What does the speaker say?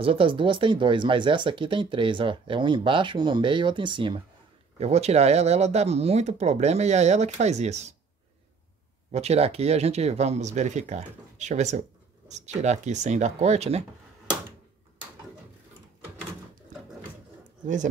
As outras duas tem dois, mas essa aqui tem três, ó. É um embaixo, um no meio e outro em cima. Eu vou tirar ela, ela dá muito problema e é ela que faz isso. Vou tirar aqui e a gente vamos verificar. Deixa eu ver se eu tirar aqui sem dar corte, né? Às vezes é